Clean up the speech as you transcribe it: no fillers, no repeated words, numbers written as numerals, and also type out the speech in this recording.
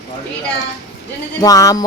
వామ్మో.